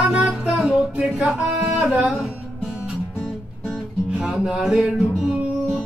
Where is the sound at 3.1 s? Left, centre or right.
Centre.